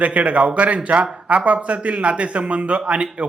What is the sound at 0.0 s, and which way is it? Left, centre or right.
A man's voice, right.